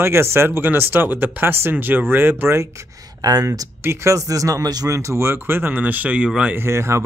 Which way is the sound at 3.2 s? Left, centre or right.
Right.